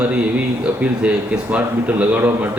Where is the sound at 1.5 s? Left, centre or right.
Right.